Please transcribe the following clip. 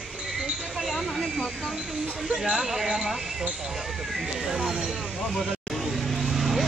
Biasanya kayak anaknya botol sing Ya.